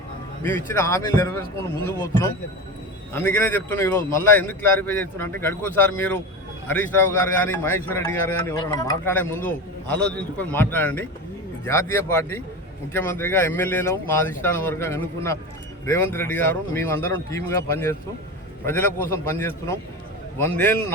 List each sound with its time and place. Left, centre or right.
0.4 s a man's voice: centre